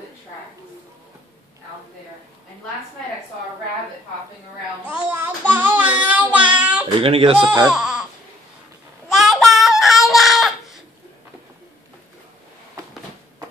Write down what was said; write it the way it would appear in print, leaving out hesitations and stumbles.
Tracks out there. And last night I saw a rabbit hopping around in the snowstorm. Are you gonna get us a pet?